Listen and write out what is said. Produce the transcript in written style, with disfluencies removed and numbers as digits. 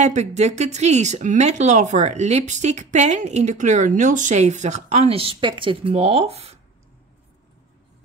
Heb ik de Catrice Matte Lover Lipstick Pen in de kleur 070 Unexpected Mauve.